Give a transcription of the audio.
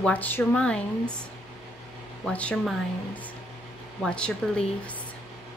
Watch your minds. Watch your minds. Watch your beliefs.